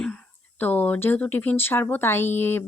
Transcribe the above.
তো যেহেতু টিফিন সারবো তাই।